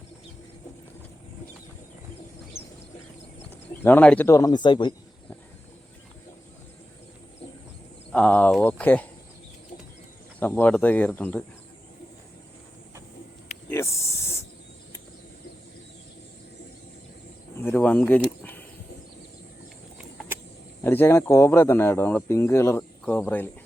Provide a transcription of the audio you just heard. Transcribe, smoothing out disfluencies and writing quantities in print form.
ലോണൻ അടിച്ചിട്ട് ഒരെണ്ണം മിസ്സായി പോയി. ആ ഓക്കെ, സംഭവം അടുത്ത് കയറിയിട്ടുണ്ട്. യെസ്, ഒരു 1 kg അടിച്ചേക്കണ കോബ്ര തന്നെ കേട്ടോ, നമ്മുടെ പിങ്ക് കളർ കോബ്രയിൽ.